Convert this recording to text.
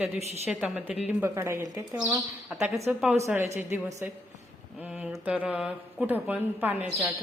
त्या दिवशी शेतामध्ये लिंब काढायला गेलते तेव्हा आता कसं पावसाळ्याचे दिवस आहेत, तर कुठं पण पाण्याच्या.